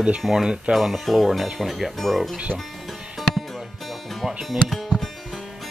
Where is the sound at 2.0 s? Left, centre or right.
Centre.